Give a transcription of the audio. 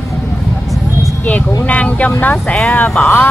Chè củ năng trong đó sẽ bỏ.